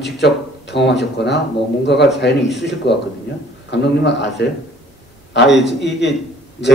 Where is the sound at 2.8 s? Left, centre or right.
Left.